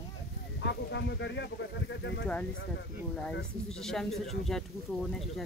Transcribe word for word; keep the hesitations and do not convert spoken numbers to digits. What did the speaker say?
Naitwa Alice Katibula. Isusu chishamiso chiu chatiri kutoona icho.